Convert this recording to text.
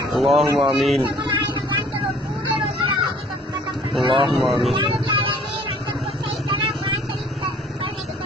अल्लाहुम्मा आमीन। अल्लाहुम्मा आमीन।